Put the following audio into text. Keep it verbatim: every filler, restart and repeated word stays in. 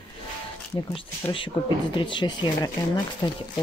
Мне кажется, проще купить за тридцать шесть евро. И она, кстати,